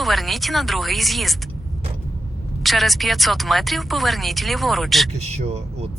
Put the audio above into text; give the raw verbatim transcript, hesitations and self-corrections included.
Поверніть на другий з'їзд. Через п'ятсот метрів поверніть ліворуч. Поки що от.